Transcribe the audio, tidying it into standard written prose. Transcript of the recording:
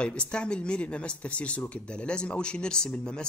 طيب استعمل ميل المماس لتفسير سلوك الدالة. لازم أول شيء نرسم المماس.